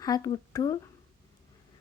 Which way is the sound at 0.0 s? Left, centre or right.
Centre.